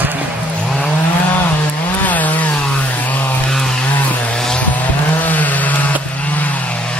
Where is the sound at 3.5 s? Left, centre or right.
Centre.